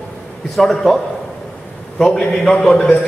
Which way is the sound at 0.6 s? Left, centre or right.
Centre.